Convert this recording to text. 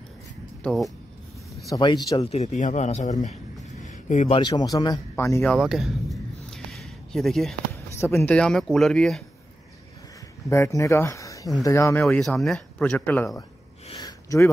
तो सफाई चलती रहती है यहाँ पर आना सागर में, क्योंकि बारिश का मौसम है, पानी की आवक है। ये देखिए सब इंतज़ाम है, कूलर भी है, बैठने का इंतज़ाम है, और ये सामने प्रोजेक्टर लगा हुआ है। जो भी।